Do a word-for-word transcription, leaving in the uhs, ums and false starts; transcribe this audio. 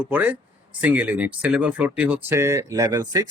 উপরে single unit. Saleable ফ্লোরটি হচ্ছে level six.